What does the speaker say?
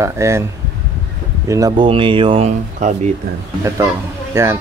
Ayan. Yung nabungi yung kabitan. Ito. Yan.